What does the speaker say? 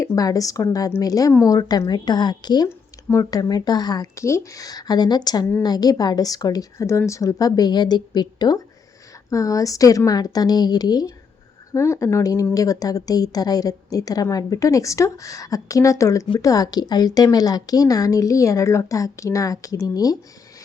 ಬಾಡಿಸ್ಕೊಂಡಾದಮೇಲೆ 3 tomato ಹಾಕಿ, 3 tomato ಹಾಕಿ ಅದನ್ನು ಚೆನ್ನಾಗಿ ಬಾಡಿಸ್ಕೊಳ್ಳಿ. ಅದೊಂದು ಸ್ವಲ್ಪ ಬೇಯೋದಕ್ಕೆ ಬಿಟ್ಟು ಸ್ಟಿರ್ ಮಾಡ್ತಾನೇ ಇರಿ. ನೋಡಿ, ನಿಮಗೆ ಗೊತ್ತಾಗುತ್ತೆ ಈ ಥರ ಇರುತ್ತೆ. ಈ ಥರ ಮಾಡಿಬಿಟ್ಟು ನೆಕ್ಸ್ಟು ಅಕ್ಕಿನ ತೊಳೆದ್ಬಿಟ್ಟು ಹಾಕಿ, ಅಳತೆ ಮೇಲೆ ಹಾಕಿ. ನಾನಿಲ್ಲಿ 2 ಲೋಟ ಅಕ್ಕಿನ ಹಾಕಿದ್ದೀನಿ.